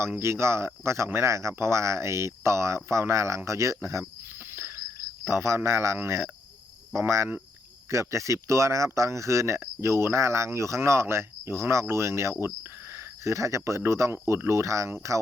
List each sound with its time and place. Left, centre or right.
0.2 s speech: right
4.4 s a sound: right
5.2 s speech: right